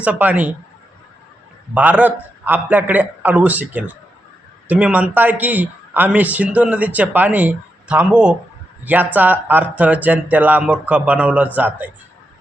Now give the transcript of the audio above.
पाणी भारत आपल्याकडे अडवू शकेल. तुम्ही म्हणताय की आम्ही सिंधू नदीचे पाणी थांबवू, याचा अर्थ जनतेला मूर्ख बनवलं जात आहे.